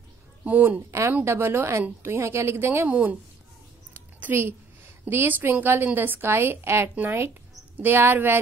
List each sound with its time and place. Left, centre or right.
0.4 s speech: right
1.2 s a woman's voice: right
2.9 s a woman's voice: right
3.9 s a sound: right
5.0 s a woman's voice: right